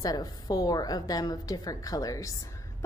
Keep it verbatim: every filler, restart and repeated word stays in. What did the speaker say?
Set of four of them of different colors.